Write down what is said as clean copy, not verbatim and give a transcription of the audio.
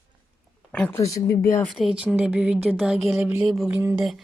Yaklaşık bir hafta içinde bir video daha gelebilir. Bugün de.